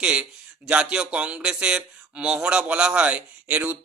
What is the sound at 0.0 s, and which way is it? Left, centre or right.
Speech, right.